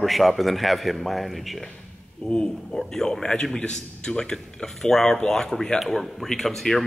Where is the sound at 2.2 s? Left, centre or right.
Left.